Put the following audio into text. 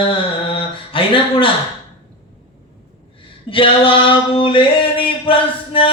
అయినా కూడా జవాబు లేని ప్రశ్న.